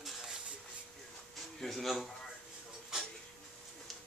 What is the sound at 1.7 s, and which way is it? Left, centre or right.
Speech, centre.